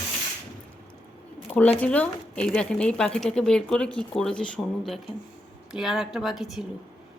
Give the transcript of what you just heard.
খোলা ছিল। এই দেখেন, এই পাখিটাকে বের করে কি করেছে সোনু দেখেন। এই আর একটা পাখি ছিল।